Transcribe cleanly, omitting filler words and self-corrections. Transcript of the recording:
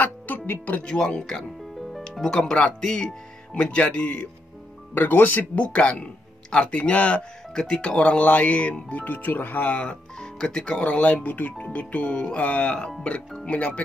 Patut diperjuangkan. Bukan berarti menjadi bergosip, bukan. Artinya ketika orang lain butuh curhat, ketika orang lain butuh menyampaikan.